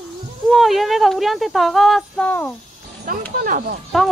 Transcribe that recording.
우와, 얘네가 우리한테 다가왔어. 땅 파나 봐. 땅.